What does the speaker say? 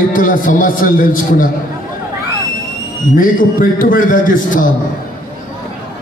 రైతుల సమస్యలు తెలుసుకున్నా, మీకు పెట్టుబడి తగ్గిస్తాం.